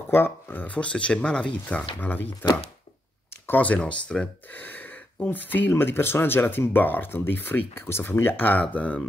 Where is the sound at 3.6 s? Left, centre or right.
Left.